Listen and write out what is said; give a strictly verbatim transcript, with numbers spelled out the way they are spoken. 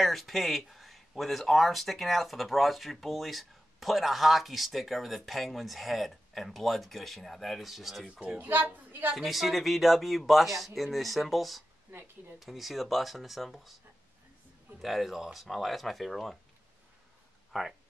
P with his arm sticking out for the Broad Street Bullies, putting a hockey stick over the Penguin's head and blood gushing out. That is just too cool. That's too You got, you got this Can you see the one? V W bus in the Yeah, he did. symbols? Nick, he did. Can you see the bus in the symbols? That is awesome. I like that's my favorite one. All right.